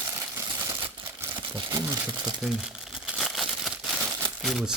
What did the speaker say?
Пакуночок такий. І.